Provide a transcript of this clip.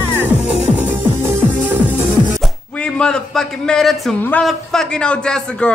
We motherfucking made it to motherfucking Odessa, girl.